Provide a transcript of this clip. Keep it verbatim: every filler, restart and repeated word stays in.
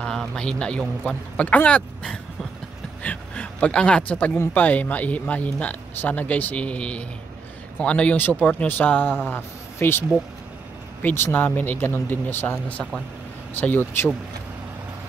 Mahina yung kwan. Pag-angat! Pag-angat sa tagumpay, mahina. Sana guys, eh, kung ano yung support nyo sa Facebook page namin, eh, ganun din nyo sa, sa, kwan, sa YouTube.